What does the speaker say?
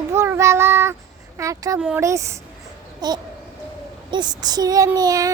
দুপুরবেলা একটা মরিচ ছিঁড়ে নিয়ে।